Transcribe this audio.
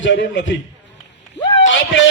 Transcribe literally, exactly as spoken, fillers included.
જરૂર નથી. આપણે.